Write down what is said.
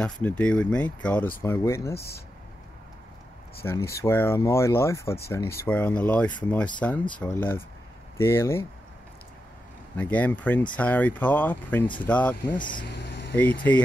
Nothing to do with me. God is my witness. Certainly swear on my life. I'd certainly swear on the life of my son, so I love dearly. And again, Prince Harry Potter, Prince of Darkness, E.T.